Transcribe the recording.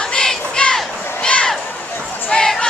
Go! Go! We're